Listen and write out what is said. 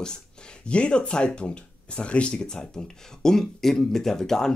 Jeder Zeitpunkt ist der richtige Zeitpunkt, um eben mit der veganen